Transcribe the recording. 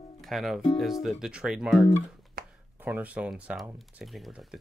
Kind of is the trademark Cornerstone sound. Same thing with like the